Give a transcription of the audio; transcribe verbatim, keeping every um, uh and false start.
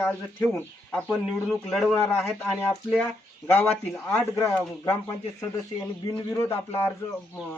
अर्ज ठेवून आपण निवडणूक लढवणार आहेत आणि आपल्या गावातील आठ ग्रा ग्रामपंचायत सदस्य यांनी बिनविरोध आपला अर्ज.